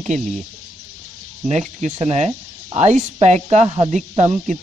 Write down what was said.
के लिए। Next question है, आइस पैक का अधिकतम।